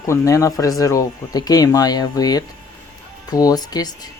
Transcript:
Не на фрезеровку. Такий має вид, плоскість.